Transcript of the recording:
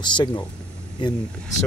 signal in.